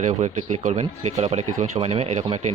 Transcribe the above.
উপরে একটি ক্লিক করবেন। ক্লিক করার পরে কিছুক্ষণ সময় নেবে, এরকম একটা।